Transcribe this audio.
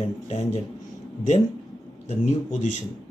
Tangent, then the new position.